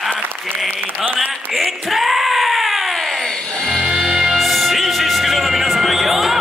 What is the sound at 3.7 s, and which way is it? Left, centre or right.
Music, centre.